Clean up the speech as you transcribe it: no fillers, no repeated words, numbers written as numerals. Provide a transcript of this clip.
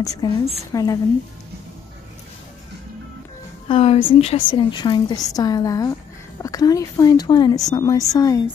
Cardigans for 11. Oh, I was interested in trying this style out, but I can only find one and it's not my size.